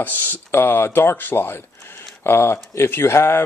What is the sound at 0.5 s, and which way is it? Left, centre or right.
Speech, left.